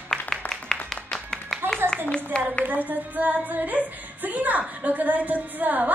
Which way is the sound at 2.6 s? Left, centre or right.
Right.